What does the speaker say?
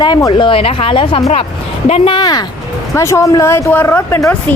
ได้หมดเลยนะคะ แล้วสำหรับด้านหน้ามาชมเลยตัวรถเป็นรถสี